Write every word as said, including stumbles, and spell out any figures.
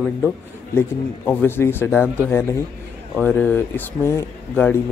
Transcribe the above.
Window, लेकिन obviously sedan तो है नहीं। और इसमें गाड़ी में।